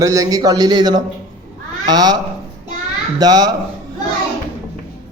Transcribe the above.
ഇല്ലെങ്കിൽ കള്ളിയിൽ എഴുതണം. ആ ദ.